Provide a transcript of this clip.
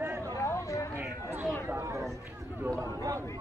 And I can stop them.